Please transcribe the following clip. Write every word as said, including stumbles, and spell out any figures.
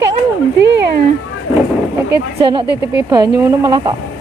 Kayak ngendi ya? Iki jan titipi banyu ngono malah tok.